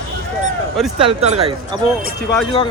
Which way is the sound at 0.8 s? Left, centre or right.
Centre.